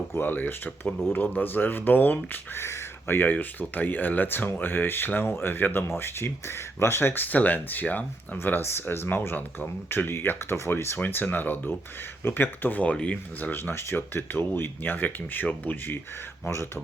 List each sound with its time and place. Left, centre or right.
0.1 s speech: left
2.6 s a sound: left
3.2 s speech: left
13.5 s speech: left
16.5 s speech: left